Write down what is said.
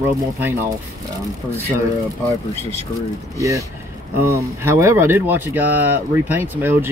Rub more paint off. I'm pretty sure Piper's just screwed. Yeah. However, I did watch a guy repaint some LG.